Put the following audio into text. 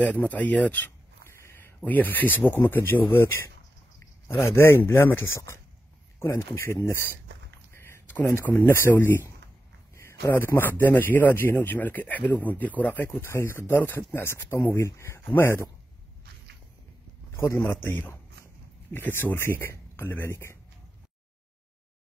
بعد ما تعيطش وهي في الفيسبوك وما كتجاوبكش، راه باين بلا ما تلصق. يكون عندكم شوية النفس، تكون عندكم النفس ولدي. راه هذيك ما خداماش، هي راه تجي هنا وتجمع لك حبل ودير كراقيك وتخرج لك الدار وتنعسك في الطوموبيل. هما هادو. خذ المرأة الطيبة اللي كتسول فيك، قلب عليك.